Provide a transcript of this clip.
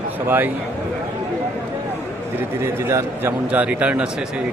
সবাই ধীরে ধীরে যে যার যেমন যা রিটার্ন আছে সেই।